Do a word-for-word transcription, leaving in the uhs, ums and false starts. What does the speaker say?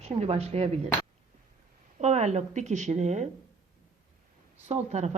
Şimdi başlayabiliriz. Overlock dikişini sol tarafa.